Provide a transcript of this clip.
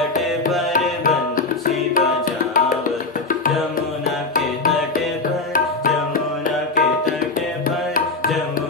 पर बंसी बजावत, जमुना के तट पर, जमुना के तट पर, जमुना।